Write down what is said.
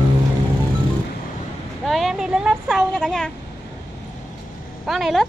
Rồi em đi lên lớp sau nha cả nhà. Con này lớp.